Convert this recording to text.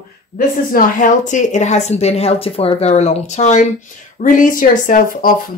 This is not healthy. It hasn't been healthy for a very long time. Release yourself of